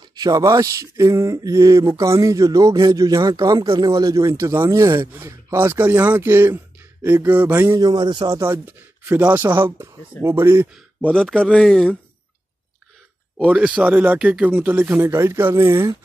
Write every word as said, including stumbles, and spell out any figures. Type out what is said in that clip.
शाबाश इन ये मुकामी जो लोग हैं, जो यहाँ काम करने वाले जो इंतज़ामिया है, ख़ासकर यहाँ के एक भाई हैं जो हमारे साथ आज फ़िदा साहब, वो बड़ी मदद कर रहे हैं और इस सारे इलाके के मुतल्लिक हमें गाइड कर रहे हैं।